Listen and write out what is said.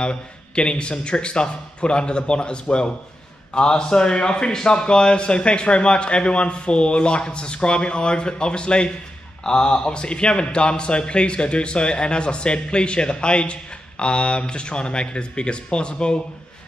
getting some trick stuff put under the bonnet as well. So I finished up, guys. So thanks very much, everyone, for liking and subscribing, obviously. Obviously, if you haven't done so, please go do so. And as I said, please share the page. Just trying to make it as big as possible.